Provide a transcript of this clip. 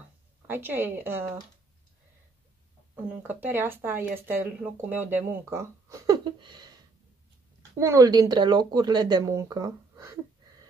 Aici e, în încăperea asta este locul meu de muncă. Unul dintre locurile de muncă.